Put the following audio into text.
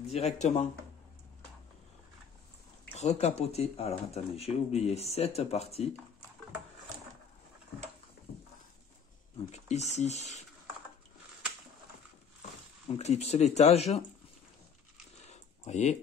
Directement recapoter. Alors attendez, j'ai oublié cette partie. Donc ici, on clipse l'étage. Vous voyez,